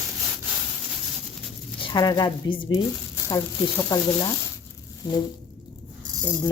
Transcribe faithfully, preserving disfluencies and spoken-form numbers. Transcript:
সারা রাত ভিজবে, কালকে সকালবেলা।